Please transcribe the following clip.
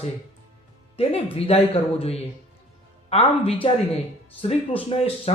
છે, તેને વિદાય કરવો જોઈએ. આમ વિચારીને શ્રી કૃષ્ણએ.